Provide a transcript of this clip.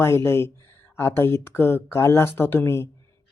पाहिलंय. आता इतकं का लाजता तुम्ही?